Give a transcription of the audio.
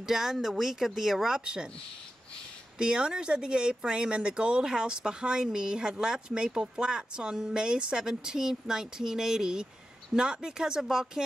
Done the week of the eruption. The owners of the A-frame and the Goldhouse behind me had left Maple Flats on May 17, 1980, not because of volcanic